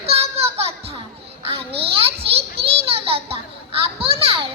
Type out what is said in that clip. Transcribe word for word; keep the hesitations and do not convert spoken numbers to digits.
কব কথা, আনিয়াছি তৃণলতা আপনার।